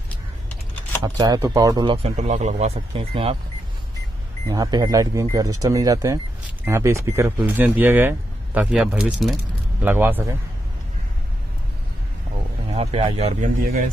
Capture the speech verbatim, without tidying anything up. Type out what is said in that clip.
आप चाहे तो power door lock, central lock लगवा सकते हैं इसमें आप। यहाँ पे हेडलाइट बीम के एडजस्टर मिल जाते हैं। यहाँ पे स्पीकर प्रोविजन दिया गया है ताकि आप भविष्य में लगवा सकें। और यहाँ पे I R B M दिए गए हैं।